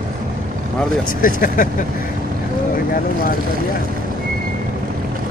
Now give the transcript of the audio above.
मार दिया। मार तो दिया।